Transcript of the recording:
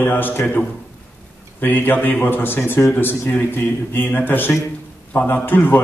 Voyage cadeau. Veuillez garder votre ceinture de sécurité bien attachée pendant tout le vol.